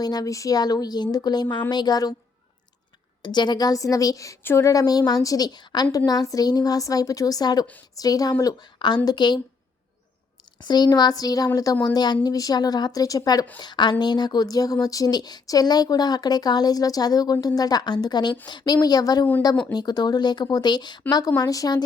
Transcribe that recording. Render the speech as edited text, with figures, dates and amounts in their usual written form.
విషయాలు ఎందుకులే మామయ్య గారు, జరగాల్సినవి చూడడమే మంచిది అంటున్న శ్రీనివాస్ వైపు చూశాడు శ్రీరాములు. అందుకే శ్రీనివాస్ శ్రీరాములతో ముందే అన్ని విషయాలు రాత్రి చెప్పాడు. అన్నయ్య నాకు ఉద్యోగం వచ్చింది, చెల్లై కూడా అక్కడే కాలేజీలో చదువుకుంటుందట. అందుకని మేము ఎవ్వరూ ఉండము, నీకు తోడు లేకపోతే మాకు మనశ్శాంతి.